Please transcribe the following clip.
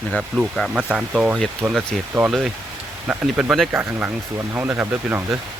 นะครับลูกก็มาสานต่อเฮ็ดสวนเกษตรต่อเลย นะอันนี้เป็นบรรยากาศข้างหลังสวนเฮานะครับเด้อพี่น้องเด้อ